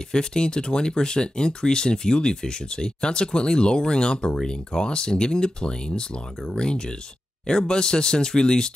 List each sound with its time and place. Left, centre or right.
0.1 s speech: centre